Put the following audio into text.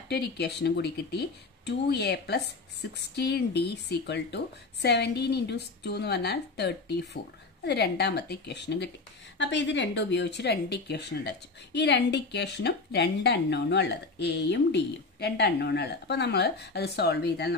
മറ്റൊരു ഇക്വേഷനും കൂടി കിട്ടി, 2a plus 16d equal to 17 into 2 എന്ന് പറഞ്ഞാൽ 34. അത് രണ്ടാമത്തെ ഇക്വേഷനും കിട്ടി. അപ്പോൾ ഇത് രണ്ടും ഉപയോഗിച്ച് രണ്ട് ഇക്വേഷൻ ഉണ്ടാച്ചു. ഈ രണ്ട് ഇക്വേഷനും രണ്ട് അൺനോണും ഉള്ളത്, എയും ഡിയും രണ്ട് അൺനോണും ഉള്ളത്. അപ്പോൾ നമ്മൾ അത് സോൾവ് ചെയ്താൽ.